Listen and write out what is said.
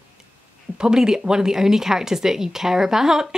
Probably one of the only characters that you care about.